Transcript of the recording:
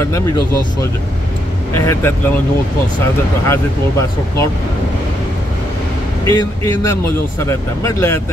Nem igaz az, hogy ehetetlen a 80% a házi kolbászoknak. Én nem nagyon szeretem. Meg lehet.